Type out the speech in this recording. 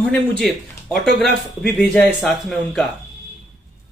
उन्होंने मुझे ऑटोग्राफ भी भेजा है साथ में उनका।